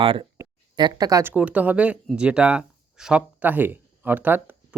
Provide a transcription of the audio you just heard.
আর একটা কাজ করতে হবে, যেটা সপ্তাহে অর্থাৎ